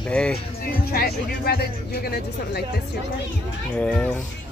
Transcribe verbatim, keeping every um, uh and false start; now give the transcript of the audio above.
Hey. Try, would you rather you're gonna do something like this to your car? Yeah.